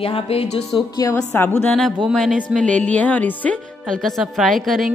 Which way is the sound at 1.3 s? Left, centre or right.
Left.